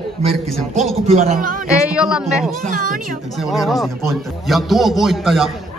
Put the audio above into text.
Merkkisen polkupyörän. Ei olla me. Sähköt sitten, se on ero siihen voittaja. Ja tuo voittaja.